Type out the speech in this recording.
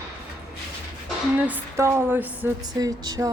Не сталося за цей час.